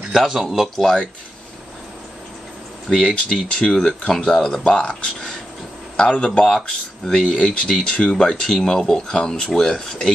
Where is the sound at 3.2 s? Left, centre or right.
Centre.